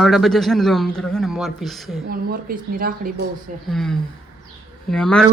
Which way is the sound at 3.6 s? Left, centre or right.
Centre.